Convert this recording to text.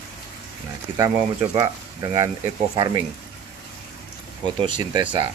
Nah, kita mau mencoba dengan eco farming fotosintesa.